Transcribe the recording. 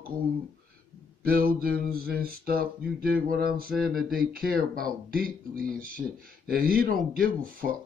Buildings and stuff, you dig what I'm saying, that they care about deeply and shit. And he don't give a fuck.